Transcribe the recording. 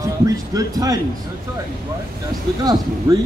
To preach good tidings. Good tidings, right? That's the gospel. Read.